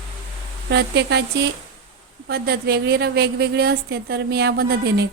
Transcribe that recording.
प्रत्येकाची पद्धत वेगवेगळी असते, तर मी या पद्धतीने.